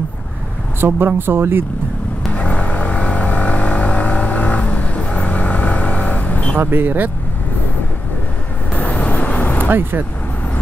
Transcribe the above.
Sobrang solid. Nakaberet. Ay shit.